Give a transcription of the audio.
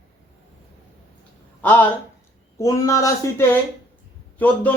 আর কন্যা রাশিতে 14।